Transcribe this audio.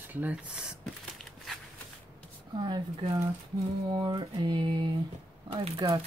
I've got more, I've got